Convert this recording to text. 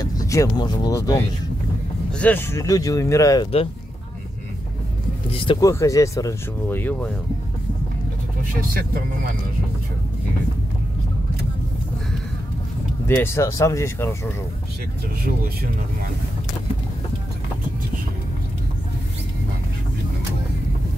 Зачем можно было дома? Знаешь, люди вымирают, да? Здесь такое хозяйство раньше было, ё-моё. Да тут вообще сектор нормально жил, чё, Да я сам здесь хорошо жил. Сектор жил вообще нормально. Так, тут держи. Ладно, чтоб видно было.